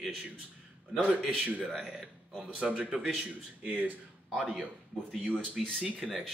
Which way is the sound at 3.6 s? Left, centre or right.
Right.